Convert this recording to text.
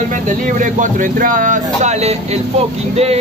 Totalmente libre, 4 entradas, sale el fucking D.